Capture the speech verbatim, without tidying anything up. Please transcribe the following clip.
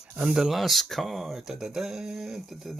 And the last card, da, da, da, da, da,